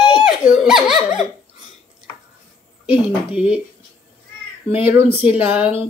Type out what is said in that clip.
Oo, sabi. Eh, hindi. Meron silang